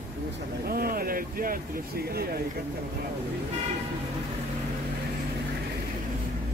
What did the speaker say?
Ah, la del teatro, sí, ahí. Acá está. Sí.